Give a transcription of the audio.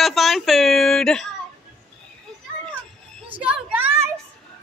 Go find food. Let's go, guys.